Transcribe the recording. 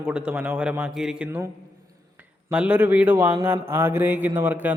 കൊടുത്ത് മനോഹരമാക്കിയിരിക്കുന്നു. നല്ലൊരു വീട് വാങ്ങാൻ ആഗ്രഹിക്കുന്നവർക്ക്.